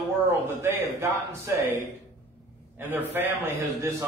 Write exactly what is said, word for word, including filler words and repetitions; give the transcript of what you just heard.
World that they have gotten saved and their family has disowned.